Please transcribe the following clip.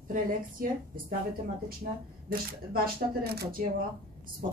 Prelekcje, wystawy tematyczne, warsztaty rękodzieła, spotkania.